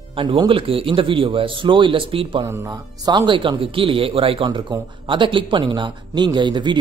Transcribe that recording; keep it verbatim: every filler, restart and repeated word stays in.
And உங்களுக்கு இந்த வீடியோவை ஸ்லோ இல்லை ஸ்பீட் பண்ணணும்னா சாங் ஐக்கானுக்கு கீழேயே ஒரு ஐக்கான் இருக்கும். அதை கிளிக் பண்ணீங்கன்னா நீங்கள் இந்த வீடியோ.